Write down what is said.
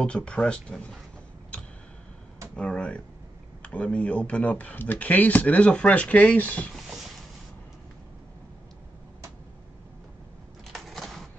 To Preston. All right. Let me open up the case. It is a fresh case.